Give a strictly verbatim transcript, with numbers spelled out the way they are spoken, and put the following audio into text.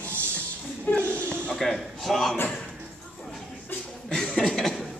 Okay. Um.